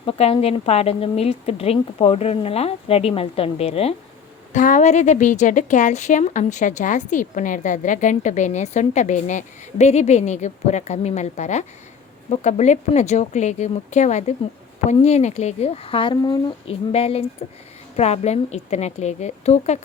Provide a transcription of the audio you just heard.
ಬೊಕ ಉಂದೆನ್ ಪಾಡೊಂದು ಮಿಲ್ಕ್ ಡ್ರಿಂಕ್ ಪೌಡರ್ನ್ಲ ರೆಡಿ ಮಲ್ತೊನ್ಬೆರ್. ತಾವರೆದ ಬೀಜಡ್ ಕ್ಯಾಲ್ಸಿಯಂ ಅಂಶ ಜಾಸ್ತಿ ಇಪ್ಪುನೆರ್ದಾದ್ರ ಗಂಟು ಬೇನೆ, ಸೊಂಟ ಬೇನೆ, ಬೆರಿ ಬೇನೆಗ್ ಪೂರ ಕಮ್ಮಿ ಮಲ್ಪರ. ಬೊಕ ಬುಲೆಪುನ ಜೋಕ್ಲೆಗ್, ಮುಖ್ಯವಾದ್ ಪೊಂಜೆನಕ್ಲೆಗ್ hormone imbalance problem ಇತ್ತಿನಕ್ಲೆಗ್ ತೂಕ.